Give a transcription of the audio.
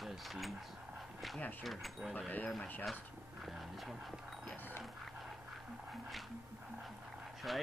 Seeds? Yeah, sure. Where are they at? They're in my chest. This one? Yes. Should I